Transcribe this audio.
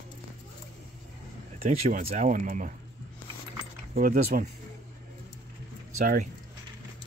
I think she wants that one, Mama. What about this one? Sorry.